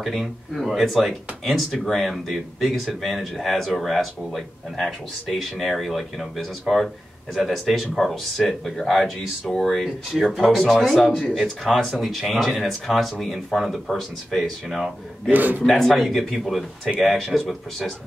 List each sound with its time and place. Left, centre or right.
0.0 s speech: centre
10.8 s speech: centre
15.3 s a man's voice: right
15.6 s speech: centre